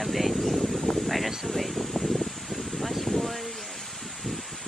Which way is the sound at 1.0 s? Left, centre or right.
Centre.